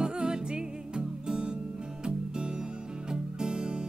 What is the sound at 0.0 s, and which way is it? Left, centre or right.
Music, right.